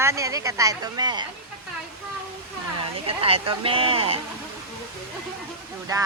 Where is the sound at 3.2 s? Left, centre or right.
Centre.